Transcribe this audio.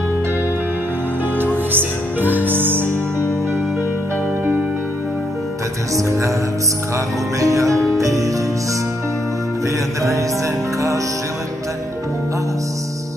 Tu esi tas. Bet es gļēbs kā gumija bijis, vienreizēm kā žilete ass.